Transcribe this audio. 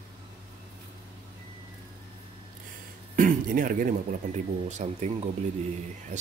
Ini harganya 58.000 something, gue beli di